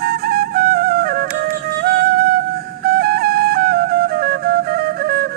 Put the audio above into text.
(no speech)